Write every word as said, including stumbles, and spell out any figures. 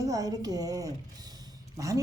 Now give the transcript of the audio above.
제가 이렇게 많이.